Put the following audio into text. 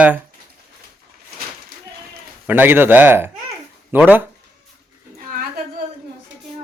ಹಣ್ಣಾಗಿದ್ದದ ನೋಡು.